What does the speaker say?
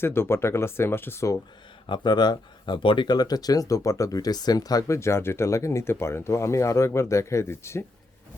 Dupatta colour same আসছে। So আপনারা body কালারটা চেঞ্জ, দোপাট্টা দুইটাই সেম থাকবে, যার যেটা লাগে নিতে পারেন। তো আমি আরও একবার দেখাই দিচ্ছি।